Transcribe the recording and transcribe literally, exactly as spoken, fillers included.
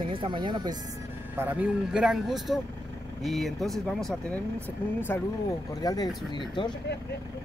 En esta mañana, pues para mí un gran gusto, y entonces vamos a tener un, un saludo cordial de su director.